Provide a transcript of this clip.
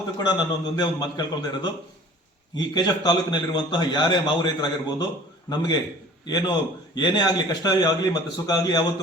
ಕೂಡ ನಾನು ಒಂದೇ ಒಂದು ಮಾತು ಕೇಳ್ಕೊಳ್ತಾ ಇರೋದು, ಈ ಕೆಜಿಎಫ್ ತಾಲೂಕಿನಲ್ಲಿರುವಂತಹ ಯಾರೇ ಮಾವು ರೈತರಾಗಿರ್ಬೋದು, ನಮಗೆ ಏನೇ ಆಗಲಿ, ಕಷ್ಟ ಆಗಲಿ ಮತ್ತೆ ಸುಖ ಆಗಲಿ, ಯಾವತ್ತೂ.